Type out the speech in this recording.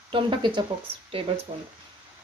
Tomato ketchup 1 table spoon.